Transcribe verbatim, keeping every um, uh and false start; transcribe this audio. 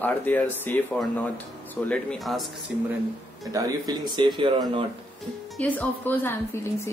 Are they are safe or not? So let me ask Simran, are you feeling safe here or not? Yes, of course I am feeling safe.